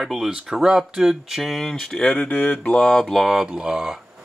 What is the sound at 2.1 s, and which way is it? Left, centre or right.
Speech, left.